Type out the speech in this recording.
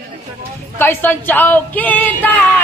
कैसन चौकीदार।